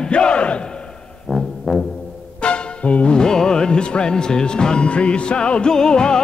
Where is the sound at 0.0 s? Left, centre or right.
Left.